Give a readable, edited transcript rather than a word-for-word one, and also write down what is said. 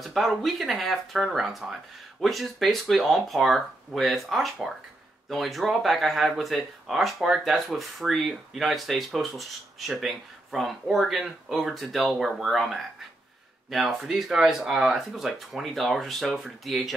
It's about a week and a half turnaround time, which is basically on par with Oshpark. The only drawback I had with it, Oshpark, that's with free United States postal shipping from Oregon over to Delaware, where I'm at. Now, for these guys, I think it was like $20 or so for the DHL.